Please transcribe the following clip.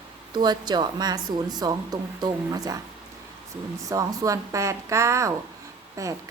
ตัวเจาะมา 02 ตรงๆเนาะจ้ะ02 ส่วน 89 8